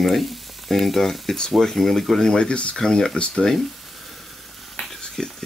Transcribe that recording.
Me, and it's working really good. Anyway, this is coming up to steam. Just get